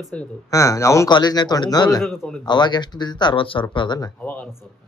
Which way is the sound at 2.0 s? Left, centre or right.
Centre.